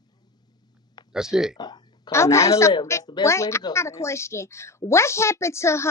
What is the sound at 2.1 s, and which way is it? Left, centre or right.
A woman's voice, left.